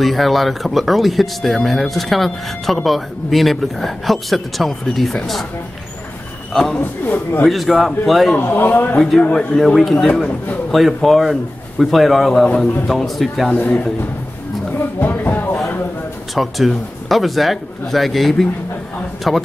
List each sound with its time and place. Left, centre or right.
0.0 s speech: centre
6.5 s speech: centre
8.4 s speech: left
8.9 s speech: centre
9.3 s speech: centre
13.5 s a man's voice: left
15.0 s speech: left
16.3 s speech: centre